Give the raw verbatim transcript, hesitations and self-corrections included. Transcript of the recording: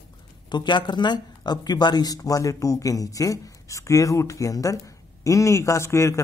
तो क्या करना है, अब की बार इस वाले टू के नीचे स्क्वायर रूट के अंदर इन्हीं का स्क्वायर।